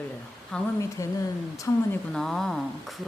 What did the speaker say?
열려요. 방음이 되는 창문이구나.